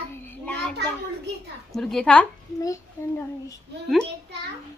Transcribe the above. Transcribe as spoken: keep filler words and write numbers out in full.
ሙሉጌታ።